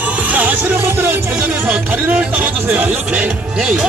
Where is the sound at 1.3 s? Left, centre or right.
Centre.